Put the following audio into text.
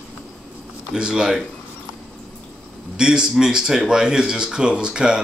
It's like this mixtape right here just covers kind